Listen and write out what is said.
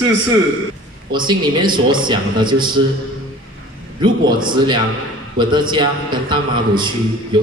是。我心里面所想的就是，如果质量文德家跟大马鲁区有。